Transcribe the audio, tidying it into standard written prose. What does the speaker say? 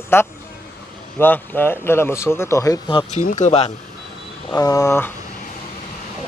Tắt. Vâng, đấy, đây là một số cái tổ hợp phím cơ bản.